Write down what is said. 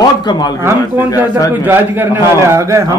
बहुत कमाल के हम कौन सा इधर कोई जज करने वाले आ गए, हम।